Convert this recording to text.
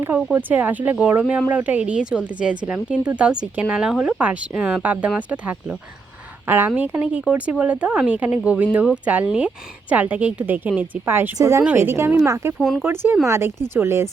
খাবো করছে। আসলে গরমে আমরা ওটা এড়িয়ে চলতে চেয়েছিলাম, কিন্তু তাও চিকেন আনা হলো, পাবদা মাছটা থাকলো। আর আমি এখানে কি করছি বলো তো, আমি এখানে গোবিন্দভোগ চাল নিয়ে চালটাকে একটু দেখে নিচ্ছি, পায়েস জানো। এদিকে আমি মাকে ফোন করছি, মা দেখছি চলে এসেছে।